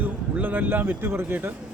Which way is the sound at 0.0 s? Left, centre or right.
Right.